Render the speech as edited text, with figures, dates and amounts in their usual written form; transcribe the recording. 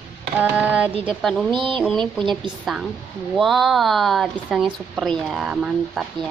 Di depan Umi, Umi punya pisang. Wah, pisangnya super ya, mantap ya.